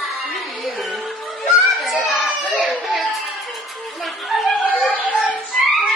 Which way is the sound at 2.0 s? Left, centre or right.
Centre.